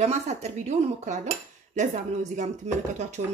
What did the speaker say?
ለማሳጠር ቪዲዮን እሞክራለሁ። ለዛም ነው እዚህ ጋር የምትመለከቷቸው።